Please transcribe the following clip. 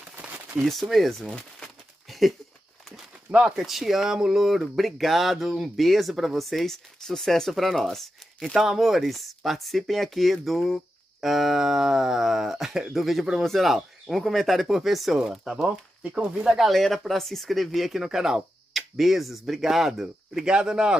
Isso mesmo. Noca, te amo, louro. Obrigado. Um beijo pra vocês. Sucesso pra nós. Então, amores, participem aqui do vídeo promocional. Um comentário por pessoa, tá bom? E convida a galera pra se inscrever aqui no canal. Beijos, obrigado. Obrigado, Noca.